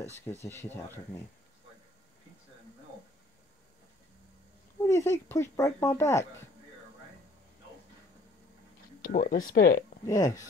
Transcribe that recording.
That scares the shit out of me. What do you think pushed broke my back? What, the spirit? Yes.